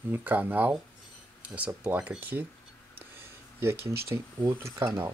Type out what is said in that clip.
Um canal, essa placa aqui, e aqui a gente tem outro canal.